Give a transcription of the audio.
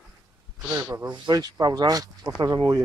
Poczekaj, Paweł, wejdź, pauza, powtarzamy ujęcie.